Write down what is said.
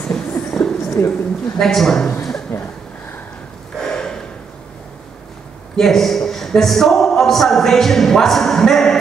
Next one. Yeah. Yes. The scope of salvation wasn't meant.